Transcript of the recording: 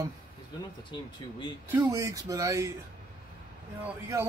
He's been with the team 2 weeks. 2 weeks, but you got to